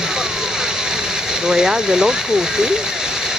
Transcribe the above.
Royal de l'autre côté.